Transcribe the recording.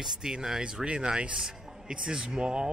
Pristina is really nice. It's small.